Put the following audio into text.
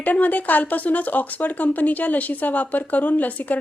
ब्रिटनमध्ये कालपासूनच ऑक्सफर्ड कंपनीच्या लशीचा वापर करून लसीकरण.